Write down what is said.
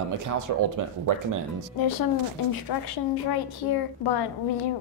McAllister Ultimate recommends. There's some instructions right here, but we